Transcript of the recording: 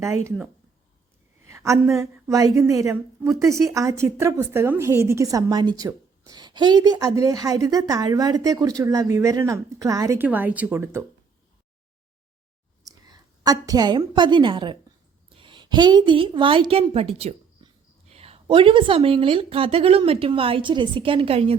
ഉണ്ടായിരുന്നു. അന്ന് വൈകുന്നേരം മുത്തശ്ശി ആ ചിത്രപുസ്തകം ഹെയ്ദിക്ക് സമ്മാനിച്ചു. ഹെയ്ദി അതിലെ ഹരിത താഴ്വാരത്തെക്കുറിച്ചുള്ള വിവരണം ക്ലാരയ്ക്ക് വായിച്ചു കൊടുത്തു. അധ്യായം 16. ഹെയ്ദി വായിക്കാൻ പഠിച്ചു. ഒഴിവു സമയങ്ങളിൽ കഥകളും മറ്റും വായിച്ച് രസിക്കാൻ കഴിഞ്ഞത്.